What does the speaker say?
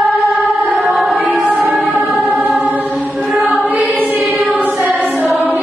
Propitius.